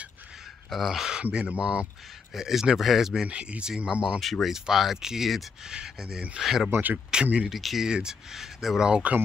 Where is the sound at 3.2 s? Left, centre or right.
Right.